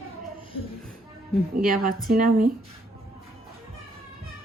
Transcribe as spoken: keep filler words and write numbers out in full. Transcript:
গিয়া পাচ্ছি না আমি।